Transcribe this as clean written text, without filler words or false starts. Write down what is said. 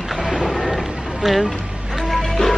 Well.